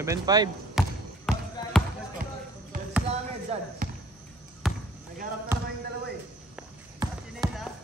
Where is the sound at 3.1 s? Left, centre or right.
Right.